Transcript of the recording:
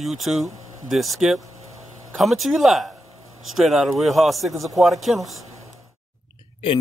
YouTube, this Skip, coming to you live, straight out of Real Hard Sickers Aquatic Kennels. In